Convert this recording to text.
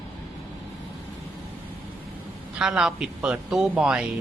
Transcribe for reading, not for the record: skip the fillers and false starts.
ถ้าเราปิดเปิดตู้บ่อย